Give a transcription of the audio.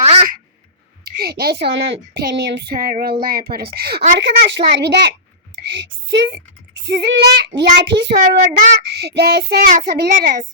Neyse, onu premium server'da yaparız. Arkadaşlar, bir de sizinle VIP server'da vs atabiliriz.